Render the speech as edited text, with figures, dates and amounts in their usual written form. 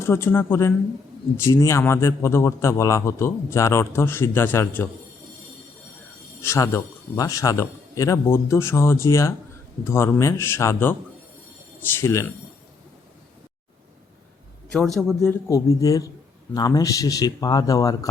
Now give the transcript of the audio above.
রচনা করেন যিনি আমাদের পদকর্তা বলা হতো, যার অর্থ সিদ্ধাচার্য, সাধক বা সাধক। এরা বৌদ্ধ সহজিয়া ধর্মের সাধক ছিলেন। চর্যাপদের কবিদের নামের শেষে পা দেওয়ার।